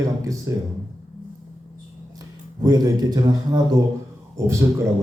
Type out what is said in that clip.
남겠어요? 후회될 게 저는 하나도 없을 거라고.